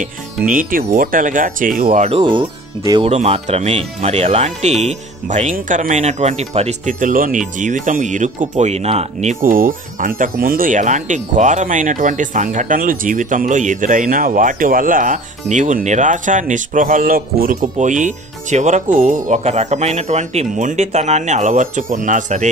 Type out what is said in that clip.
నీటి ఊటలుగా చేయువాడు దేవుడు మాత్రమే. మరి ఎలాంటి భయంకరమైనటువంటి పరిస్థితుల్లో నీ జీవితం ఇరుక్కుపోయినా, నీకు అంతకుముందు ఎలాంటి ఘోరమైనటువంటి సంఘటనలు జీవితంలో ఎదురైనా వాటి వల్ల నీవు నిరాశ నిస్పృహల్లో కూరుకుపోయి చివరకు ఒక రకమైనటువంటి మొండితనాన్ని అలవర్చుకున్నా సరే.